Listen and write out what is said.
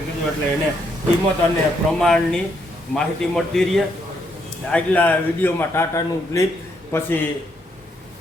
કીધું એટલે એને કિંમત અને પ્રમાણની માહિતી મળતી રહે. આગલા વિડીયોમાં ટાટાનું ક્લિપ પછી.